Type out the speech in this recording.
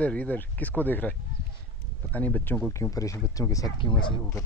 इधर इधर किसको देख रहा है? पता नहीं बच्चों को क्यों परेशान, बच्चों के साथ क्यों ऐसे वो करता।